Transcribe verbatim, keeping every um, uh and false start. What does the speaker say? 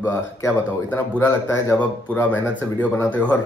क्या बताऊँ, इतना बुरा लगता है जब आप पूरा मेहनत से वीडियो बनाते हो और।